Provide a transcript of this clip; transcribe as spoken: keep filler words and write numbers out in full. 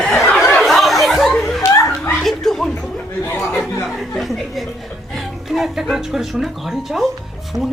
একটু হোল্ড করো। তুমি একটা কাজ করো শোনা, ঘরে যাও, ফোন।